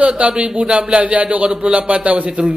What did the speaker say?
Tahun 2016 dia ada orang 28 tahun masih teruni.